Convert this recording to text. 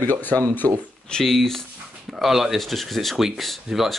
We got some sort of cheese. I like this just because it squeaks. If you like